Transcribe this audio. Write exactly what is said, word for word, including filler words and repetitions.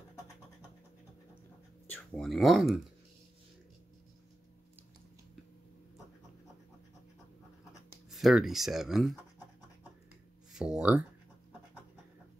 twenty-one, thirty-seven, four,